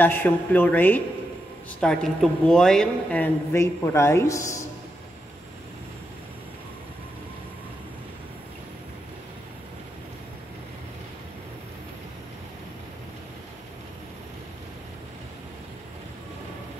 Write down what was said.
Potassium chlorate starting to boil and vaporize.